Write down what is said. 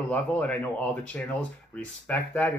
Level, and I know all the channels respect that.